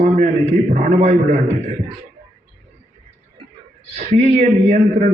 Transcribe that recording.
ప్రజాస్వామ్యానికి ప్రాణవాయువు లాంటిది. స్వీయ నియంత్రణ.